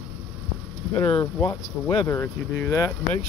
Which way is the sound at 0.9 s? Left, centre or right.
Centre.